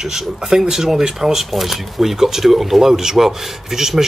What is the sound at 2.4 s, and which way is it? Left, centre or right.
Speech, centre.